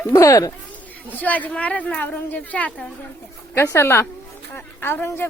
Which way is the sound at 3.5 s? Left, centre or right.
Left.